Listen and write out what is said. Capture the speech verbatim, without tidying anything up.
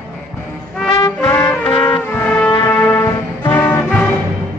(no speech)